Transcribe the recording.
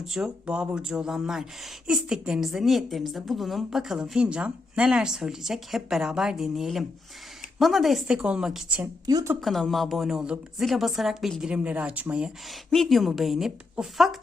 Boğa burcu olanlar, isteklerinizde, niyetlerinizde bulunun. Bakalım fincan neler söyleyecek, hep beraber dinleyelim. Bana destek olmak için YouTube kanalıma abone olup zile basarak bildirimleri açmayı, videomu beğenip ufak